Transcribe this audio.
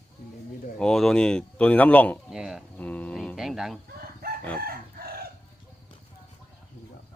โอ้ตัวนี้น้ำร่อง เออ นี่แสงดัง ครับ